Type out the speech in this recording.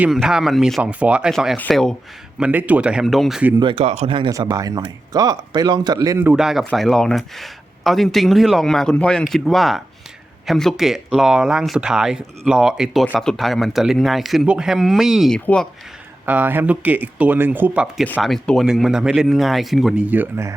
ถ้ามันมี2 Force ไอ้2 Accel มันได้จั่วจากแฮมดงคืนด้วยก็ค่อนข้างจะสบายหน่อย ก็ไปลองจัดเล่นดูได้กับสายรองนะ เอาจริงๆที่ลองมาคุณพ่อยังคิดว่า แฮมสุเกะรอร่างสุดท้าย รอไอตัวซับสุดท้ายมันจะเล่นง่ายขึ้น พวกแฮมมี่ พวก แฮมสุเกะอีกตัวหนึ่งคู่ปรับเกรด3อีกตัวหนึ่งมันทำให้เล่นง่ายขึ้นกว่านี้เยอะนะ